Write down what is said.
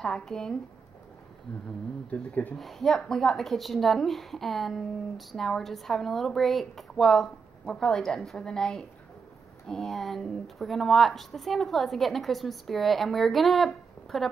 Packing. Mm-hmm. Did the kitchen. Yep, we got the kitchen done, and now we're just having a little break. Well, we're probably done for the night, and we're gonna watch the Santa Claus and get in the Christmas spirit, and we're gonna put up